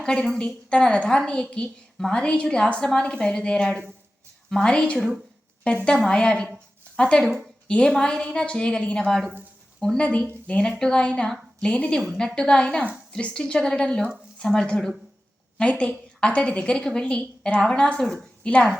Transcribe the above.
అక్కడి నుండి తన రథాన్ని ఎక్కి మారీచుడి ఆశ్రమానికి బయలుదేరాడు. మారీచుడు పెద్ద మాయావి. అతడు ఏ మాయనైనా చేయగలిగినవాడు. ఉన్నది లేనట్టుగా అయినా లేనిది ఉన్నట్టుగా అయినా సృష్టించగలడంలో సమర్థుడు. అయితే అతడి దగ్గరికి వెళ్ళి రావణాసురుడు ఇలా.